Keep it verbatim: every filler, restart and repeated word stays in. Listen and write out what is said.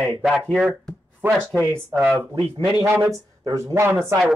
Back here, fresh case of Leaf Mini helmets. There's one on the side.